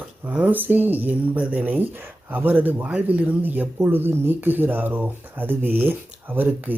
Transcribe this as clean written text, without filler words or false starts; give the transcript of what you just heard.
ஆசை என்பதனை அவரது வாழ்விலிருந்து எப்பொழுது நீக்குகிறாரோ அதுவே அவருக்கு.